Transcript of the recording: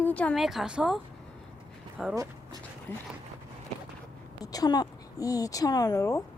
편의점에 가서 바로 2,000원, 이 2,000원으로.